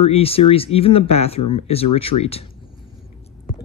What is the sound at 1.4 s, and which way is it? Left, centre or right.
Speech, left.